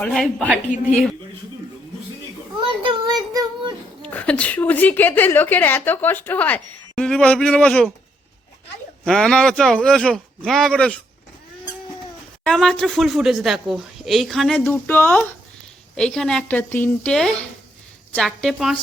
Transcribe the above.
গলায় বাটি দিয়ে সুজি খেতে লোকের এত কষ্ট হয়। দিদি বসো, পিছনে বসো। হ্যাঁ না বাচ্চা এসো, ঘা করে এসো। মাত্র ফুল ফুটেছে দেখো, এইখানে দুটো, এইখানে একটা, তিনটে, চারটে, পাঁচ।